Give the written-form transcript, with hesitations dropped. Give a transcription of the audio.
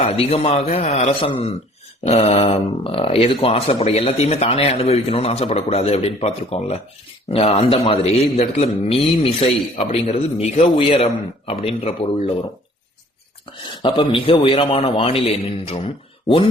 அதிகமாக அரசன் எதுக்கும் ஆசைப்பட, எல்லாத்தையுமே தானே அனுபவிக்கணும்னு ஆசைப்படக்கூடாது அப்படின்னு பார்த்திருக்கோம்ல. அந்த மாதிரி இந்த இடத்துல மீமிசை அப்படிங்கிறது மிக உயரம் அப்படின்ற பொருள்ல வரும். அப்ப மிக உயரமான வானிலே நின்றும்.